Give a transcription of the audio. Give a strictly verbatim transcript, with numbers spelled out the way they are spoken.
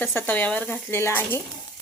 तसा तव्यावर घातलेला आहे.